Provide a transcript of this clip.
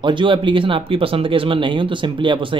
और जो एप्लीकेशन आपकी पसंद के इसमें नहीं हो तो सिंपली आप उसे